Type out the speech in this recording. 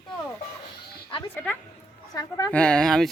তো আমি সেটা স্নান করবে না? হ্যাঁ, আমি।